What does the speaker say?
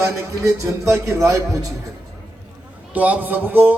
आने के लिए जनता की राय पूछी है। तो आप सबको।